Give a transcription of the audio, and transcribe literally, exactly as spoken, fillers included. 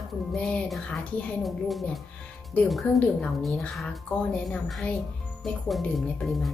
คุณแม่นะคะที่ให้นมลูกเนี่ย ดื่มเครื่องดื่มเหล่านี้นะคะ ก็แนะนำให้ไม่ควรดื่มในปริมาณ